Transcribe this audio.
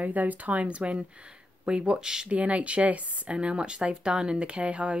Those times when we watch the NHS and how much they've done and the care homes.